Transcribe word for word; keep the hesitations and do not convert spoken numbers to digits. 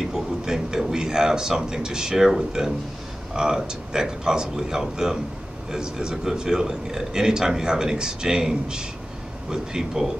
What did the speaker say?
People who think that we have something to share with them uh, to, that could possibly help them is, is a good feeling. Anytime you have an exchange with people.